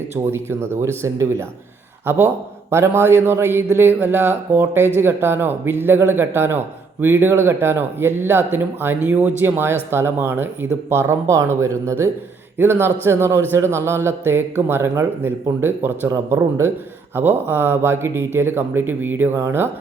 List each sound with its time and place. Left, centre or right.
0.1 s a man's voice: right